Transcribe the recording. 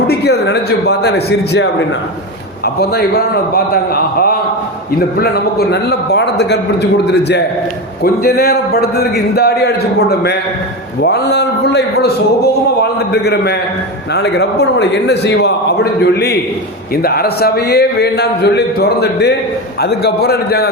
துடிக்கிறத நினைச்சு பார்த்தா எனக்கு சிரிச்சே அப்படின்னா. அப்போதான் இப்ராஹிம் பார்த்தாங்க, ஆஹா இந்த பிள்ளை நமக்கு ஒரு நல்ல பாடத்தை கற்பிடிச்சு கொடுத்துருச்சே, கொஞ்ச நேரம் படுத்ததுக்கு இந்த அடி அடிச்சு போட்டோமே, வாழ்நாள் ஃபுல்லா இவ்வளவு சுகபோகமா வாழ்ந்துட்டு இருக்கிறோமே, நாளைக்கு ரப்ப நம்மளை என்ன செய்வான் அப்படின்னு சொல்லி இந்த அரசவையே வேண்டாம்னு சொல்லி திறந்துட்டு அதுக்கப்புறம் நினைச்சாங்க.